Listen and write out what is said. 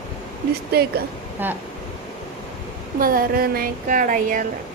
दिसतंय का? हा. मला र नाही काढाय यायला.